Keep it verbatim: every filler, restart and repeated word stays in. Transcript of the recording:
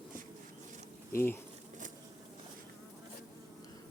І.